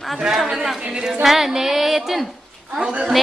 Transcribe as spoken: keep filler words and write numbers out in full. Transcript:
He, ne yetin?